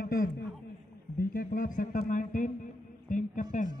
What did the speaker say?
DK Club Sector 19 team captain.